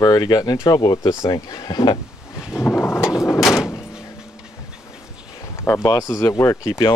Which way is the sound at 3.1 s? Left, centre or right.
Left.